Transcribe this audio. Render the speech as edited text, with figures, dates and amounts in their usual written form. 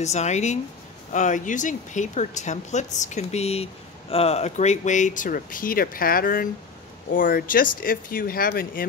Designing, using paper templates can be a great way to repeat a pattern, or just if you have an